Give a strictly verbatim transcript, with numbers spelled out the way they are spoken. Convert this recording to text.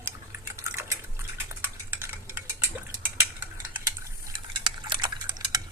(no speech)